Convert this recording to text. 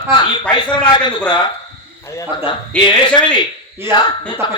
ఈ పైసలు నాకెందుకురా? వద్దా? ఈ వేషం ఇది. ఇదా? నేను తప్ప.